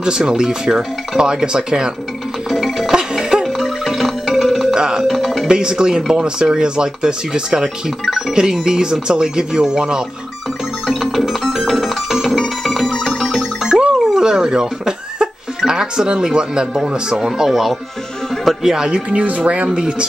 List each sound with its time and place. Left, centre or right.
0.0 s speech: centre
2.5 s music: centre
2.9 s music: centre
3.4 s music: centre
4.7 s music: centre
5.0 s music: centre
5.5 s speech: right
10.9 s music: centre
13.9 s speech: centre
17.5 s speech: centre
18.3 s music: centre
18.6 s speech: centre
18.9 s speech: right